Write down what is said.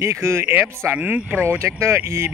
นี่คือ Epson Projector EB.